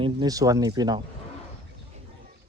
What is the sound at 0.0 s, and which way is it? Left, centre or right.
Speech, centre.